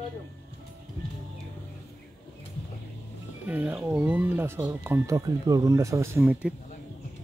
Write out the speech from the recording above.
অৰুণ দাসৰ, কণ্ঠশিল্পী অৰুণ দাসৰ স্মৃতিত।